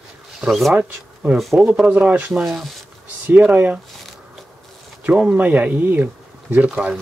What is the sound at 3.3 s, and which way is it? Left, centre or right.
Speech, right.